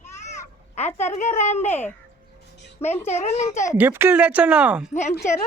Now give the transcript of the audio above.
ఆ త్వరగా రండి, మేము చెరువు నుంచి గిఫ్ట్లు తెచ్చున్నాం. మేము చెరువు.